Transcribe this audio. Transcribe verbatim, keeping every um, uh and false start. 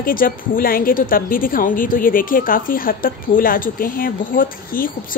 कि जब फूल आएंगे तो तब भी दिखाऊंगी। तो ये देखिए काफ़ी हद तक फूल आ चुके हैं, बहुत ही खूबसूरत।